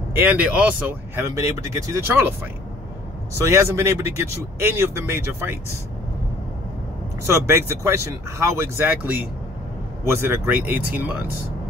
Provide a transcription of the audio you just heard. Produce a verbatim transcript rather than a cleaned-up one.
And they also haven't been able to get you the Charlo fight. So he hasn't been able to get you any of the major fights. So it begs the question, how exactly was it a great eighteen months?